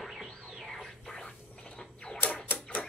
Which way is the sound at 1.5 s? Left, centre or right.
Left.